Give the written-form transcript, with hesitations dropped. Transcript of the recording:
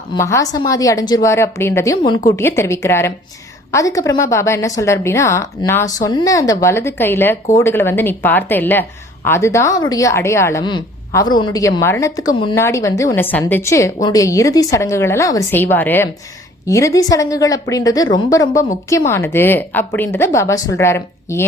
மகா சமாதி அடைஞ்சிருவாரு அப்படின்றதையும் முன்கூட்டியே தெரிவிக்கிறாரு. அதுக்கப்புறமா பாபா என்ன சொல்றாரு அப்படின்னா, நான் சொன்ன அந்த வலது கையில கோடுகளை வந்து நீ பார்த்த இல்ல, அதுதான் அவருடைய அடையாளம். அவர் உன்னுடைய மரணத்துக்கு முன்னாடி வந்து உன்னை சந்திச்சு உன்னுடைய இறுதி சடங்குகளெல்லாம் அவர் செய்வாரு. இறுதி சடங்குகள் அப்படின்றது ரொம்ப ரொம்ப முக்கியமானது அப்படின்றத பாபா சொல்றாரு.